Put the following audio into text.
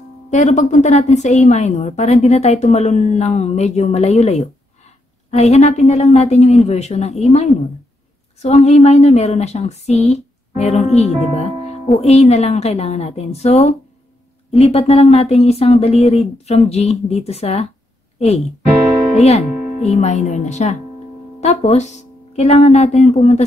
Pero pagpunta natin sa A minor, para hindi na tayo tumalon ng medyo malayo-layo, ay hanapin na lang natin yung inversion ng A minor. So, ang A minor, meron na siyang C, merong E, di ba? O A na lang ang kailangan natin. So, ilipat na lang natin yung isang daliri from G dito sa A. Ayan, A minor na siya. Tapos, kailangan natin pumunta